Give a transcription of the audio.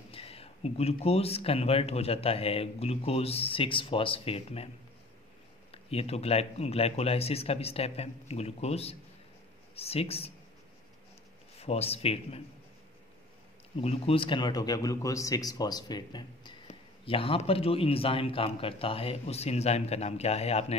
Glucose convert हो जाता है ग्लूकोज 6 फॉस्फेट में। ये तो ग्लाइकोलाइसिस का भी स्टेप है। ग्लूकोज 6 फॉस्फेट में ग्लूकोज कन्वर्ट हो गया ग्लूकोज 6 फॉस्फेट में। यहाँ पर जो इंजाइम काम करता है उस इंजाइम का नाम क्या है? आपने